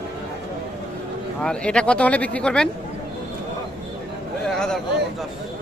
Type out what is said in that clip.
আর এটা কত হলে বিক্রি করবেন? 1050।